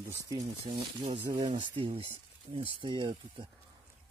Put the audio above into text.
Достигне, це його зелена стиглість. Він стояв тут.